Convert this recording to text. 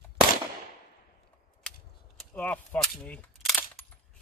Oh, fuck me.